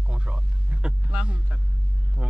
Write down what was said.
Com J. La Junta. Vamos